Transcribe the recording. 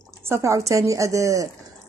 صافي عاوتاني هذا.